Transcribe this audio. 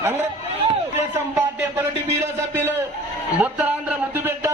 Telugu Desam party polit bureau సభ్యులు, ఉత్తరాంధ్ర ముద్దుబిడ్డ.